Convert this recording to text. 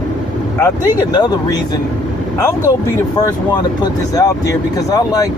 I think another reason, I'm going to be the first one to put this out there because I like